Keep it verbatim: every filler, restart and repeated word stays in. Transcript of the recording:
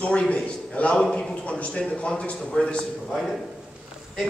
Story-based, allowing people to understand the context of where this is provided. And